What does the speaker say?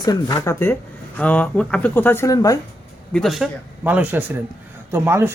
ঢাকাতে। আপনি কোথায় ছিলেন ভাই? বিদেশে? মালয়েশিয়া ছিলেন। তো মালয়েশিয়া।